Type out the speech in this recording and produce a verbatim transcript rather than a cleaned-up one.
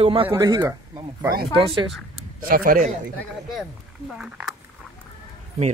Más con vejiga. Vamos, vale, entonces, zafarela, dijo. Mira.